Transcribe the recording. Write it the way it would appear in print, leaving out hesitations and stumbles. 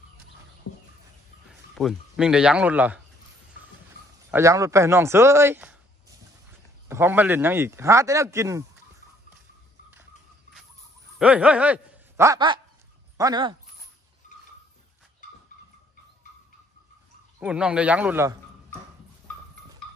ปุ่น มิ่งได้ยางรถเหรอ เอายางรถไปให้น้องเสย ของมาเล่นหยังอีก หาแต่แนวกิน เฮ้ย เฮ้ย เฮ้ย ไป ไป มาเนี่ย ปุ่นน้องได้ยางรถเหรอ